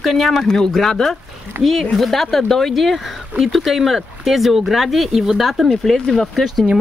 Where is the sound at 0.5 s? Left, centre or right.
Centre.